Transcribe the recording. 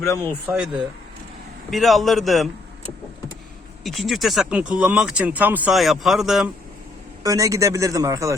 Problem olsaydı biri alırdım. İkinci vites hakkımı kullanmak için tam sağ yapardım. Öne gidebilirdim arkadaşlar.